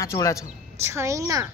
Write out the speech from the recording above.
पाँचवटा छ। छैन।